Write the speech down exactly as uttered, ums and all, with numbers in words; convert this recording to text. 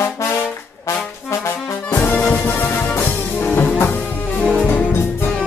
(no speech)